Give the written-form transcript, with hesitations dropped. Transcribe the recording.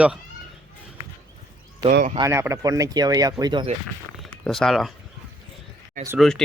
તો આને આપણે ફોન નાખીએ હવે, આ કોઈ છે. તો ચાલો, સૃષ્ટિ.